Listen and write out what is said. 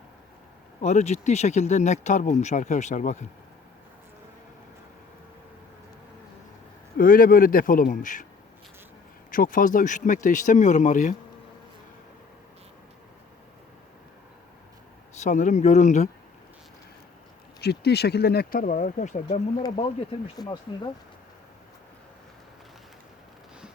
Arı ciddi şekilde nektar bulmuş arkadaşlar, bakın. Öyle böyle depolamamış. Çok fazla üşütmek de istemiyorum arıyı. Sanırım göründü. Ciddi şekilde nektar var arkadaşlar. Ben bunlara bal getirmiştim aslında.